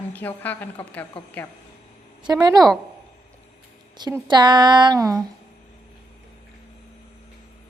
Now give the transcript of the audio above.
เคี้ยวข้าวกันกรอบแกรบกรอบแกรบ ใช่ไหมลูก ชินจัง